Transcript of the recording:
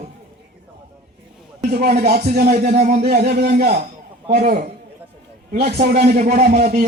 పీల్చుకోవడానికి oxygen అయితేనేముంది, అదేవిధంగా వారు relax అవ్వడానికి కూడా మనకి.